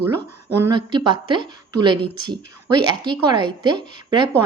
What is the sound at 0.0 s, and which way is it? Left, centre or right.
A woman's voice, centre.